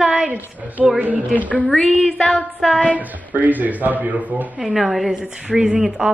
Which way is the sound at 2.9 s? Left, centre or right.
Right.